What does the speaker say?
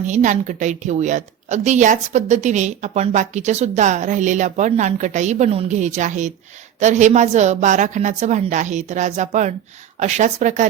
ही नानकटाई ठेवूयात. अगदी याच पद्धतीने आपण बाकीच्या सुद्धा राहिलेल्या आपण नानकटाई बनवून घ्यायच्या आहेत. तर हे माझं 12 खणाचं भांडं आहे. तर आज आपण अशाच प्रकारे.